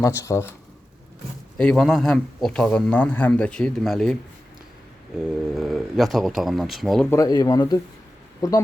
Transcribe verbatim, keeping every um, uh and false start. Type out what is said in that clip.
Çıxaq. Eyvana həm otağından, həm də ki, deməli, e, yataq otağından çıxmaq olur. Bura eyvanıdır. Buradan.